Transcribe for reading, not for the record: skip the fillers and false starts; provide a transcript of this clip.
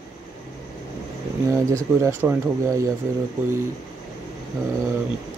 जैसे कोई रेस्टोरेंट हो गया या फिर कोई।